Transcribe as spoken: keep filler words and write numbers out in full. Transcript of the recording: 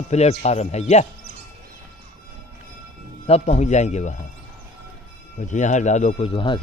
Platform है यह, सब पहुंच जाएंगे वहाँ। कुछ यहाँ डालो, कुछ वहाँ।